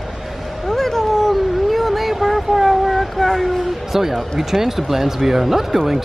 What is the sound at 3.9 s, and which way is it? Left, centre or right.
Speech, centre.